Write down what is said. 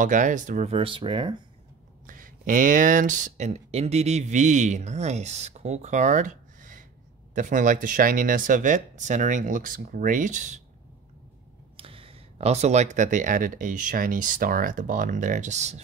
Guy is the reverse rare. And an Indeedee V. Nice. Cool card. Definitely like the shininess of it. Centering looks great. I also like that they added a shiny star at the bottom there. Just